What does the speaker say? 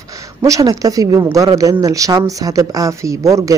مش هنكتفي بمجرد ان الشمس هتبقى في برج.